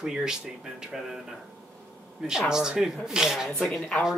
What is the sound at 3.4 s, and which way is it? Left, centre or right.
Speech, centre.